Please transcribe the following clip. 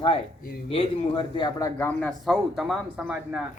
થાય એ જ મુહૂર્તે આપણા ગામના સૌ તમામ સમાજના.